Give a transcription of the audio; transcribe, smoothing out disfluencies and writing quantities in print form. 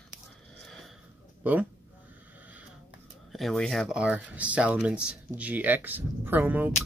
Boom. And we have our Salamence GX promo.